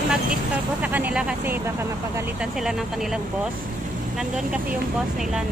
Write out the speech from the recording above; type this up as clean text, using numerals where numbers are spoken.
Mag-disturbo sa kanila kasi baka mapagalitan sila ng kanilang boss. Nandun kasi yung boss nila.